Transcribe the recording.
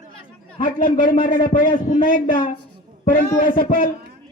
हात लावून गडी मारण्याचा प्रयास पुन्हा एकदा, परंतु असफल.